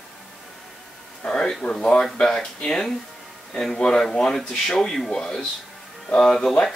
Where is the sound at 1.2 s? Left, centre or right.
Centre.